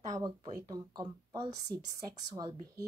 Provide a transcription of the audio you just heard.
Tawag po itong compulsive sexual behavior.